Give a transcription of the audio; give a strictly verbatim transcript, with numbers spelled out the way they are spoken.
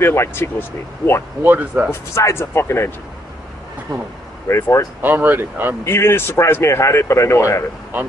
That like tickles me. One. What is that? Besides the fucking engine. Ready for it? I'm ready. I'm. Even it surprised me I had it, but I know I had it. I'm.